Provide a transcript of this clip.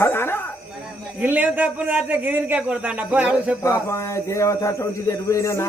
ఇల్లేం తప్పు అంటే గిదినికే కొడతాను. చెప్పు. పాపం దేవత అటువంటి ఎటు పోయినా.